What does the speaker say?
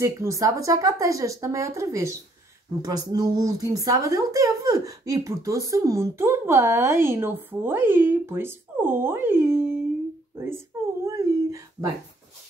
Ser que no sábado já cá estejas também outra vez. No último sábado ele teve e portou-se muito bem, não foi? Pois foi, pois foi. Bem.